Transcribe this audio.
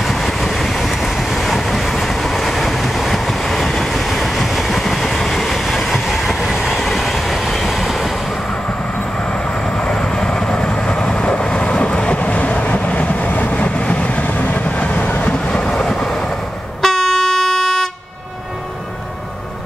(no speech)